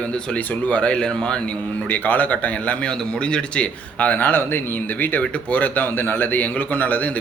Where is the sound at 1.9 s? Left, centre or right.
Left.